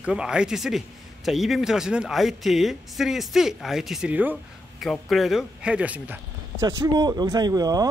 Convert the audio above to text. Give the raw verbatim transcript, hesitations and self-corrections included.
아이티 쓰리, 자, 이백 미터 갈 수 있는 아이티 쓰리 씨, 아이티 쓰리로 이렇게 업그레이드 해드렸습니다. 자, 출고 영상이고요.